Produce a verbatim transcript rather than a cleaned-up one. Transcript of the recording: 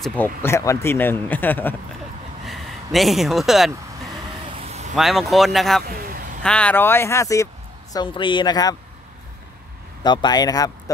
สิบหก และวันที่หนึ่ง นี่เพื่อน ไม้มงคลนะครับ ห้าร้อยห้าสิบส่งฟรีนะครับ ต่อไปนะครับ